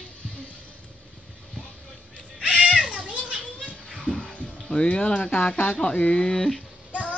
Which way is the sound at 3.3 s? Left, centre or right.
Right.